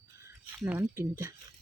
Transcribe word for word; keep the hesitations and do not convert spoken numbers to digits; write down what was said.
หนอนกินจ้ะ